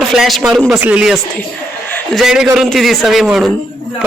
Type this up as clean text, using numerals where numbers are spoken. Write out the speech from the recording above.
Flash मारून बसलेली असते, जेणेकरून ती दिसावी म्हणून.